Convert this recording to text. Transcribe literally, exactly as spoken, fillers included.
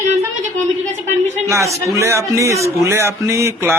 জানতাম না যে কমিটির কাছে পারমিশন। না, স্কুলে আপনি স্কুলে আপনি ক্লাস।